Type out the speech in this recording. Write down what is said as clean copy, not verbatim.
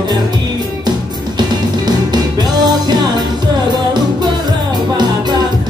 RI. Belok kanan sebelum perempatan.